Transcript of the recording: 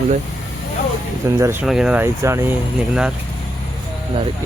इथून दर्शन घेणार आईचं आणि निघणार.